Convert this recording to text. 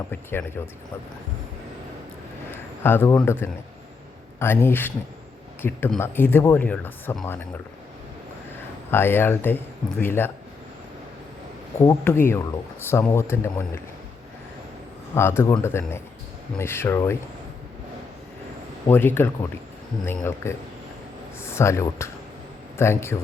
പറ്റിയാണ് ചോദിക്കുന്നത്. അതുകൊണ്ട് തന്നെ അനീഷിന് കിട്ടുന്ന ഇതുപോലെയുള്ള സമ്മാനങ്ങൾ അയാളുടെ വില കൂട്ടുകയുള്ളൂ സമൂഹത്തിന്റെ മുന്നിൽ. അതുകൊണ്ട് തന്നെ മിസ്റ്റർ റോയ്, ഒരിക്കൽ കൂടി നിങ്ങൾക്ക് salute. Thank you.